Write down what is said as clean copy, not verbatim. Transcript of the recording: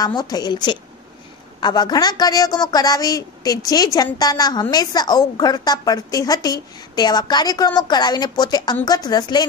કામો થયેલ છે. આવા ઘણા કાર્યક્રમો કરાવી તે જે જનતાના હંમેશા અવઘડતા પડતી હતી તે આવા કાર્યક્રમો કરાવીને પોતે અંગત રસ લઈને.